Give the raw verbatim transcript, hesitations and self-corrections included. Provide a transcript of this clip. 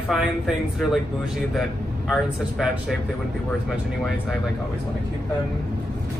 Find things that are like bougie that are in such bad shape they wouldn't be worth much anyways. I like always want to keep them.